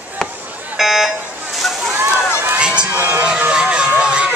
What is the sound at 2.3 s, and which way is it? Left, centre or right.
Crowd, right.